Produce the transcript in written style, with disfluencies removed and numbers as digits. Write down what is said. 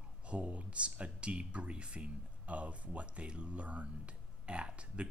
holds a debriefing of what they learned at the